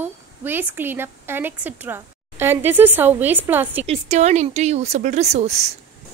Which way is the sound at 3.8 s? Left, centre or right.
Right.